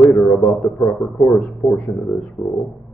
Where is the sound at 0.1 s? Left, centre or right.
Left.